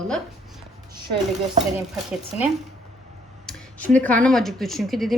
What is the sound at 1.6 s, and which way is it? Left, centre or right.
Speech, right.